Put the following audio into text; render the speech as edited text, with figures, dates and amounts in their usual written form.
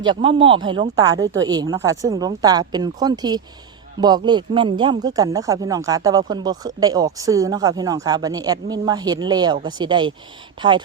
อยากมามอบให้หลวงตาด้วยตัวเองเนาะค่ะ ซึ่งหลวงตาเป็นคนที่ บอกเลขแม่นยำคือกันนะคะพี่น้องค่ะ แต่ว่าเพิ่นบ่ได้ออกสื่อเนาะค่ะพี่น้องค่ะ บัดนี้แอดมินมาเห็นแล้วก็สิได้ถ่าย